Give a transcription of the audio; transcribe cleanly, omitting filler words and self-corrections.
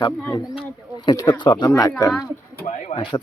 ครับ ให้ทดสอบน้ำหนักก่อน ทด